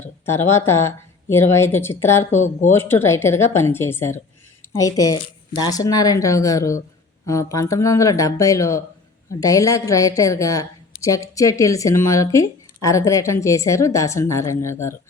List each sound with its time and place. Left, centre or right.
0.0 s speech: centre
2.3 s speech: left
2.7 s speech: centre